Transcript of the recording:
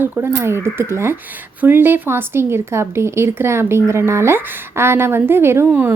கூட நான் எடுத்துக்கல. Full day fasting இருக்கிறேன் அப்படிங்கிறனால நான் வந்து வெறும்